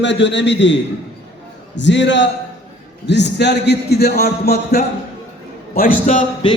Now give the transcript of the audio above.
Dönemi değil. Zira riskler gitgide artmakta. Başta.